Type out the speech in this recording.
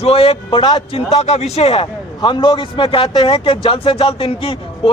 जो एक बड़ा चिंता का विषय है। हम लोग इसमें कहते हैं कि जल्द से जल्द इनकी।